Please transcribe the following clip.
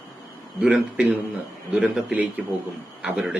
ദുരന്തത്തിൽ നിന്ന് ദുരന്തത്തിലേക്ക് പോകും അവരുടെ.